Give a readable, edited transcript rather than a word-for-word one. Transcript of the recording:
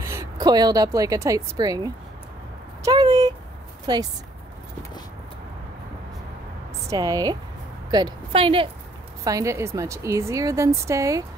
Coiled up like a tight spring. Charlie, place. Stay. Good. Find it. Find it is much easier than stay.